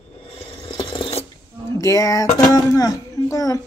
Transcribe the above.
Gà tôm ha, không có.